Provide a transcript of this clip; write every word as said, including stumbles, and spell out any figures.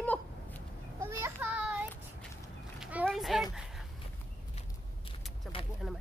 Mo. Heart. Where is Ayan. Sabay nga naman.